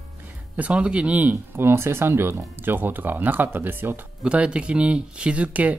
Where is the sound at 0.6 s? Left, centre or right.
Centre.